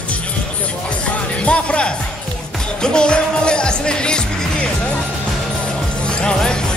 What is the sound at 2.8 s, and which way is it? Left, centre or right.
Music, centre.